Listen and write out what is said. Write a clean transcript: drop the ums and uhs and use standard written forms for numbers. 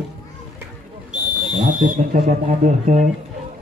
Latif mencoba mengambil.